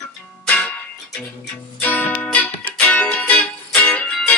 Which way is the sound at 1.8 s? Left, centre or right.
Left.